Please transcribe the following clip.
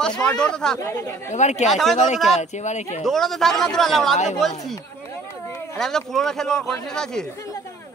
Shot দৌড়তে থাক। এবারে ক্যাচ, এবারে ক্যাচ, এবারে ক্যাচ। দৌড়াতে থাক না তোরা, আমি তো বলছি। আরে আমি তো পুরোনো খেলোয়াড়, কনফিডেন্স আছে।